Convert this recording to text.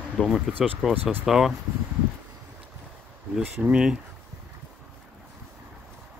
Дом офицерского состава для семей.